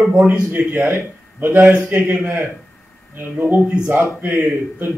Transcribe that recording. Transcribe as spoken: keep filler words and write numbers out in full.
Bodies लेके आए, बजाय इसके कि मैं लोगों की ज़ात पे।